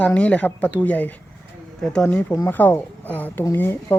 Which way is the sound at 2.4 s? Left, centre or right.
Left.